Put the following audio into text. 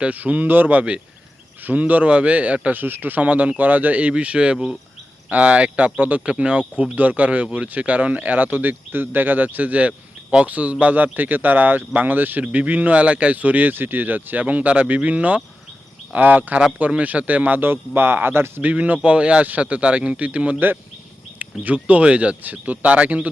সুন্দরভাবে একটা সুষ্ঠু সমাধান করা যায় এই বিষয়ে একটা পদক্ষেপ নেওয়া খুব দরকার হয়ে পড়েছে। কারণ এরা তো দেখা যাচ্ছে যে কক্সবাজার থেকে তারা বাংলাদেশের বিভিন্ন এলাকায় ছড়িয়ে ছিটিয়ে যাচ্ছে এবং তারা বিভিন্ন খারাপ কর্মের সাথে, মাদক বা আদার্স বিভিন্ন ইয়ার সাথে তারা কিন্তু ইতিমধ্যে যুক্ত হয়ে যাচ্ছে। তো তারা কিন্তু।